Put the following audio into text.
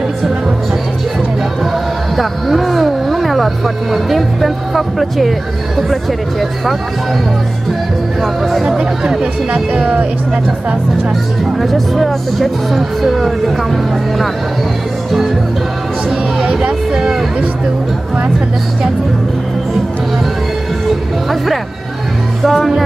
Obicei mai mult în această asociație? Da, nu mi-a luat foarte mult timp, pentru că fac cu plăcere ceea ce fac și nu am probleme. Dar de cât timp ești în această asociație? În această asociație sunt de cam un an. Și ai vrea să duci tu o astfel de asociație? Aș vrea. Doamne.